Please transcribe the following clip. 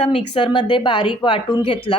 मिक्सरमध्ये बारीक वाटून घेतला.